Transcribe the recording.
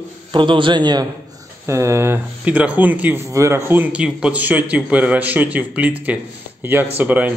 Продовження підрахунків, вирахунків, подсчётів, перерасчётів плитки. Як собираємо.